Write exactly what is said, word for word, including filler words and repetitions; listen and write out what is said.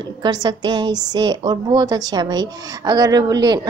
कर सकते हैं इससे और बहुत अच्छा है भाई। अगर वो ले।